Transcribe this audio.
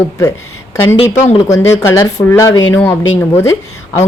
உப்பு. கண்டிப்பாக உங்களுக்கு வந்து கலர்ஃபுல்லாக வேணும் அப்படிங்கும்போது அவங்க.